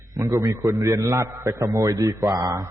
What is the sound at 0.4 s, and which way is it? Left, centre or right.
A man's voice, right.